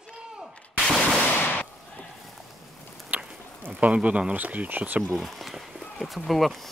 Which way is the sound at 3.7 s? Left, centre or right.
Right.